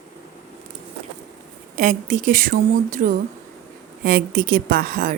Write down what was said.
একদিকে সমুদ্র, একদিকে পাহাড়।